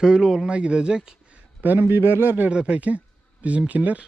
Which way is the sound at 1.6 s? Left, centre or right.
Right.